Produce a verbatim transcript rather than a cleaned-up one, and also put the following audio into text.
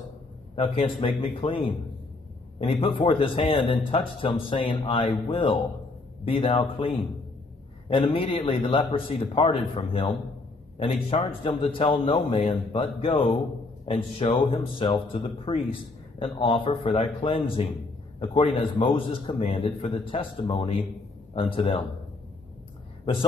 Thou canst make me clean. And he put forth his hand and touched him, saying, I will, be thou clean. And immediately the leprosy departed from him. And he charged him to tell no man, but go and show himself to the priest, and offer for thy cleansing, according as Moses commanded, for the testimony unto them. But